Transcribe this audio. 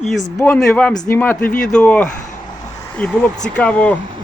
І з Бони вам знімати відео, і було б цікаво.